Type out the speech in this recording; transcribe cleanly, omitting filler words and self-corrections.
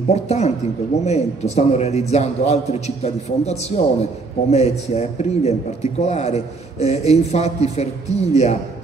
Importanti in quel momento, stanno realizzando altre città di fondazione, Pomezia e Aprilia in particolare, e infatti Fertilia